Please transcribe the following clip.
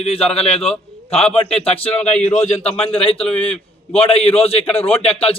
ఇది జరగలేదు. కాబట్టి తక్షణంగా ఈ రోజు ఎంతమంది రైతులు కూడా ఈ రోజు ఇక్కడ రోడ్డు ఎక్కాల్సిన.